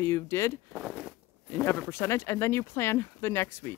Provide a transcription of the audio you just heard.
You did, and you have a percentage, and then you plan the next week.